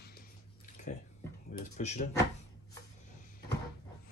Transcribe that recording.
Okay, we just push it in.